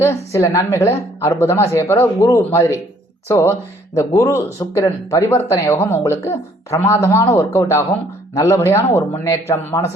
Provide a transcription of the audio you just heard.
சில நன்மைகளை அற்புதமாக செய்யப்படுற குரு மாதிரி. ஸோ இந்த குரு சுக்கிரன் பரிவர்த்தனை யோகம் உங்களுக்கு பிரமாதமான ஒர்க் அவுட் ஆகும். நல்லபடியான ஒரு முன்னேற்றம், மனசு.